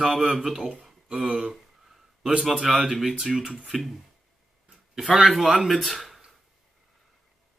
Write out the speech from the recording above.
Habe, wird auch neues Material den Weg zu YouTube finden. Wir fangen einfach mal an mit